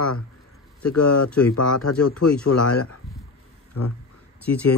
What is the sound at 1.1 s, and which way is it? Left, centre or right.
Speech, left.